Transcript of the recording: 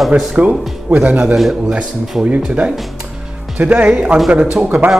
School with another little lesson for you today. Today I'm going to talk about